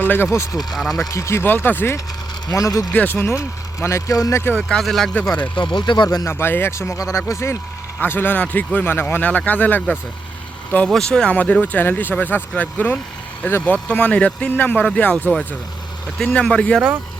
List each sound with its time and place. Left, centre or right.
0.0 s speech: left
0.5 s speech: centre
1.1 s speech: left
2.5 s speech: left
2.9 s speech: centre
3.2 s speech: left
4.8 s speech: centre
5.4 s speech: left
6.2 s speech: left
7.9 s speech: left
10.8 s speech: centre
16.1 s speech: centre